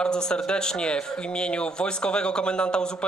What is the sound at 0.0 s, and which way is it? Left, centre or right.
Speech, left.